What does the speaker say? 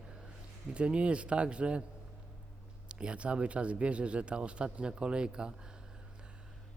I to nie jest tak, że ja cały czas wierzę, że ta ostatnia kolejka.